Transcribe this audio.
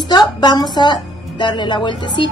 Listo, vamos a darle la vueltecita.